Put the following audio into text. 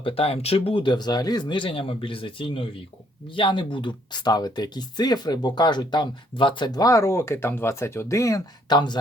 Питаємо, чи буде взагалі зниження мобілізаційного віку. Я не буду ставити якісь цифри, бо кажуть, там 22 роки, там 21, там.